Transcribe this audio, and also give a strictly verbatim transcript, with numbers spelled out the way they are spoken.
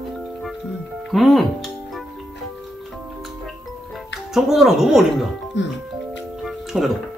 음. 음. 청포도랑 너무 어울립니다. 음. 한 개 더.